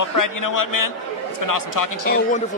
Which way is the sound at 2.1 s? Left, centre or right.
Left.